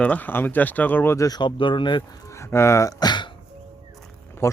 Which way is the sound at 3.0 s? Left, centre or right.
Left.